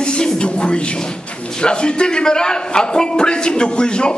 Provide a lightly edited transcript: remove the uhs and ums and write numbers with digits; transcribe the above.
Principe de cohésion. La société libérale a comme principe de cohésion.